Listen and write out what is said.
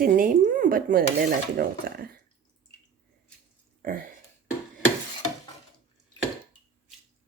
สินิ่มเบิดมือเลยล่ะพี่น้องจ๋า